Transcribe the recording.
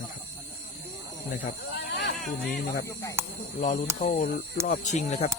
นะครับ คู่นี้นะครับ รอลุ้นเข้ารอบชิงนะครับ